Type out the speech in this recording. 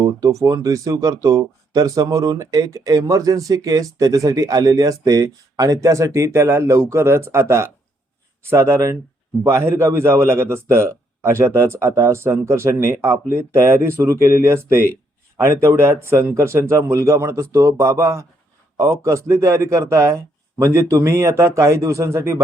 तो phone receive करतो तर समोरून एक एमर्जन्सी केस त्याच्यासाठी आलेली असते आणि त्यासाठी त्याला लवकरच आता साधारण बाहेरगावी जावं लागत असतं. अशातच आता संकर्षणने आपली तयारी सुरू केलेली असते आणि तेवढ्यात संकर्षणचा मुलगा म्हणत असतो, बाबा अहो कसली तयारी करताय? म्हणजे तुम्ही आता काही दिवसांसाठी